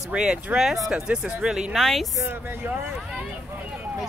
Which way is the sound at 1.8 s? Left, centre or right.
Centre.